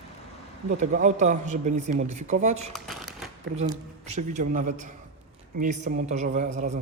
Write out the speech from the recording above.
Do tego auta, żeby nic nie modyfikować. Producent przewidział nawet miejsce montażowe zarazem.